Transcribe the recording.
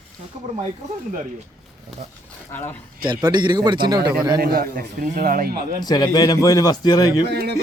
Microsoft എന്താ അറിയോ? ചിലപ്പോ ഡിഗ്രിക്ക് പഠിച്ചിട്ടുണ്ടാവും കേട്ടോ, പറയാൻ. എക്സ്പീരിയൻസ് ഉള്ള ആളായി. ചിലപ്പോ പോയാലും ഫസ്റ്റ് ഇയർ ആയിരിക്കും.